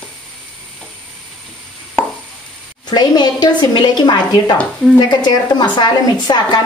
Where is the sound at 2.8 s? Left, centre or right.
Left.